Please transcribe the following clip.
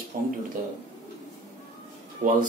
Formed due to the wall.